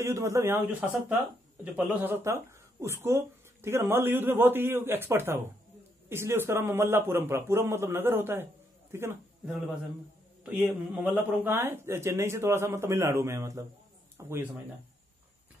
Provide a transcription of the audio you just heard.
युद्ध मतलब यहाँ जो शासक था, जो पल्लव शासक था, उसको, ठीक है ना, मल्ल युद्ध में बहुत ही एक्सपर्ट था वो, इसलिए उसका नाम ममल्लापुरम पड़ा। पुरम मतलब नगर होता है, ठीक है ना, इधर वाले भाषा में। तो ये ममल्लापुरम कहाँ है? चेन्नई से थोड़ा सा मतलब तमिलनाडु में है, मतलब आपको ये समझना है।